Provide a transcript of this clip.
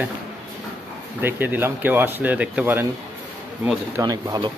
দেখিয়ে দিলাম, কেউ আসলে দেখতে পারেন, মসজিদটা অনেক ভালো।